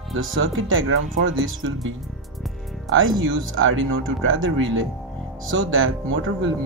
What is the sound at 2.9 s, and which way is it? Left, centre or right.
Speech, right.